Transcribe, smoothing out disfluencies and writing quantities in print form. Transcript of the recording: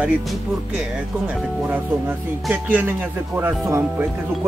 ¿Y por qué con ese corazón así? ¿Qué tiene en ese corazón? Pues que su